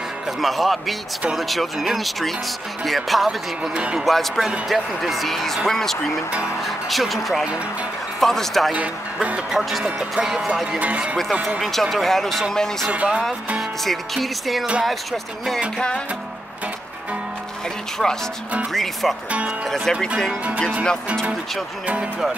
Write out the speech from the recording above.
'Cause my heart beats for the children in the streets. Yeah, poverty will lead to widespread of death and disease. Women screaming, children crying, fathers dying, ripped apart just like the prey of lions. Without food and shelter, how do so many survive? They say the key to staying alive is trusting mankind. How do you trust a greedy fucker that has everything and gives nothing to the children in the gutter?